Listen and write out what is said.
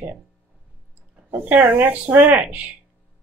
Okay, our next match.